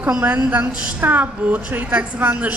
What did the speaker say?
Komendant sztabu, czyli tak zwany.